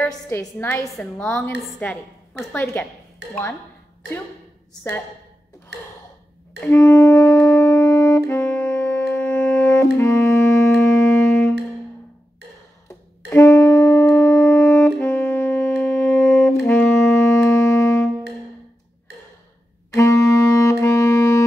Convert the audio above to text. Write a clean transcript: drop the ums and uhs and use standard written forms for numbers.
Stays nice and long and steady. Let's play it again. 1, 2, set.